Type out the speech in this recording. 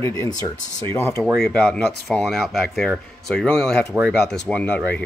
Inserts, so you don't have to worry about nuts falling out back there. So you really only have to worry about this one nut right here.